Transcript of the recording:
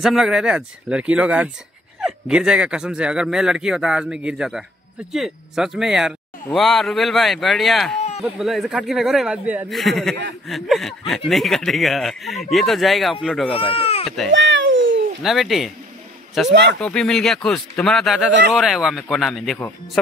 कसम लग रहा है आज लड़की लोग आज गिर जाएगा कसम से। अगर मैं लड़की होता आज मैं गिर जाता। सच्ची? सच में यार। वाह रुबेल भाई बढ़िया। बहुत बोला ऐसे काट के फेंको रे बाद में आदमी तो। नहीं काटेगा ये तो जाएगा, अपलोड होगा भाई। कहता है ना बेटी, चश्मा और टोपी मिल गया खुश। तुम्हारा दादा तो रो रहा है वहाँ में कोना में देखो।